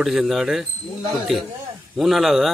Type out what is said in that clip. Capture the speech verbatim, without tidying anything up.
போட்டுச்சு இந்த ஆடு குட்டி மூணு நாள் ஆகுதா?